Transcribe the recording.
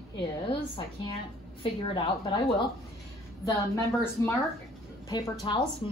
Is, I can't figure it out, but I will. The Member's Mark paper towels.